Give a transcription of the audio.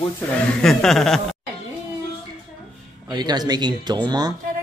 Are you guys making dolma?